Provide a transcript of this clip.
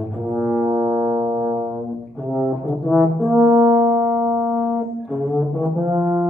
(no speech)